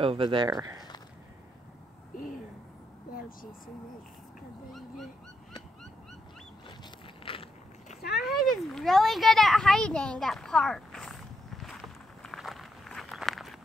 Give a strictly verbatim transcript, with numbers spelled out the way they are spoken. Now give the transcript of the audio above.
Over there. Ew, that was just an excavator. Starhide is really good at hiding at parks.